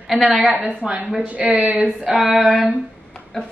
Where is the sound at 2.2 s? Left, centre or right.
Centre.